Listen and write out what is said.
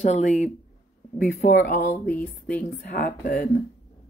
Before all these things happen.